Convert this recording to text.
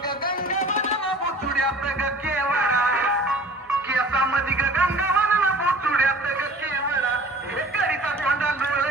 गंगावनन बुचुड्यात ग केवडा, केसामध्ये ग गंगावनन बुचुड्यात ग केवडा, हे करीचा गोंडा लोळ.